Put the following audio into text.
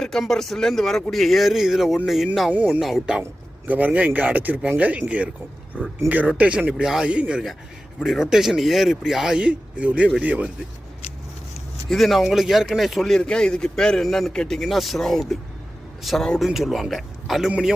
கம்ப்ரஸர்லேருந்து வரக்கூடிய ஏர் இதில் ஒன்று இன்னாகும், ஒன்று அவுட் ஆகும். இங்கே பாருங்கள், இங்கே அடைச்சிருப்பாங்க, இங்கே இருக்கும். இங்கே ரொட்டேஷன் இப்படி ஆகி இங்கே இருங்க, இப்படி ரொட்டேஷன் ஏர் இப்படி ஆகி இது வழியே வெளியே வருது. இது நான் உங்களுக்கு ஏற்கனவே சொல்லியிருக்கேன். இதுக்கு பேர் என்னன்னு கேட்டிங்கன்னா ஸ்ரவுடுன்னு சொல்லுவாங்க. அலுமினியம்.